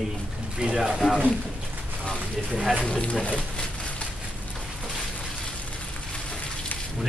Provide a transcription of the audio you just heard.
Read it out loud if it hasn't been read. Would